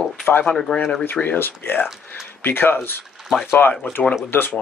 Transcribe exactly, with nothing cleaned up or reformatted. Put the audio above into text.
five hundred grand every three years? Yeah. Because my thought with doing it with this one.